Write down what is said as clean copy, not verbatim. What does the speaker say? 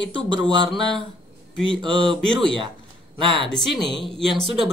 Itu berwarna biru ya. Nah, di sini yang sudah